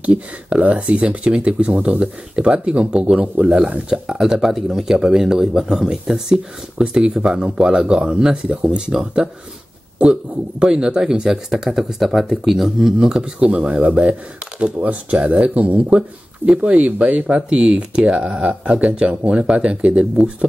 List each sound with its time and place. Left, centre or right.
0.0 s speech: right
3.9 s speech: centre